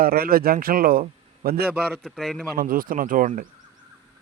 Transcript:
Railway జంక్షన్లో వందే భారత్ ట్రైన్ని మనం చూస్తున్నాం చూడండి.